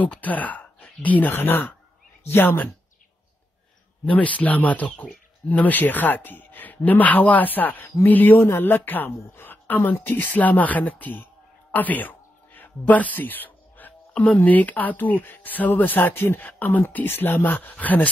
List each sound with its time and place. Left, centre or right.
0.0 s speech: centre
4.0 s speech: centre
11.7 s a sound: left
14.2 s speech: centre